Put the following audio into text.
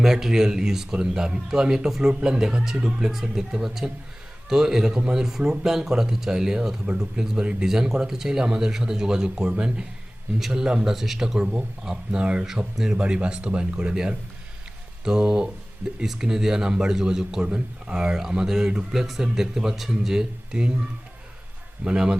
Material use করেন দামি। তো আমি একটা ফ্লোর প্ল্যান দেখাচ্ছি ডুপ্লেক্সের, দেখতে পাচ্ছেন। তো এরকম আমাদের ফ্লোর প্ল্যান করাতে চাইলে অথবা ডুপ্লেক্স বাড়ির ডিজাইন করাতে চাইলে আমাদের সাথে যোগাযোগ করবেন। ইনশাল্লাহ আমরা চেষ্টা করব আপনার স্বপ্নের বাড়ি বাস্তবায়ন করে দেওয়ার। তো স্ক্রিনে দেওয়া নাম্বারে যোগাযোগ করবেন। আর আমাদের ওই ডুপ্লেক্সের দেখতে পাচ্ছেন যে তিন মানে আমাদের।